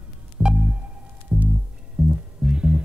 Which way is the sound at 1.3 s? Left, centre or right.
Right.